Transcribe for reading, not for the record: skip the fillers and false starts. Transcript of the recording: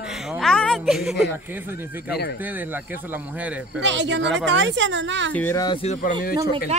No, como digo, la queso significa ustedes, la queso las mujeres. Pero si fuera para mí, Ve, yo no le estaba diciendo nada. Si hubiera sido para mí, de hecho, el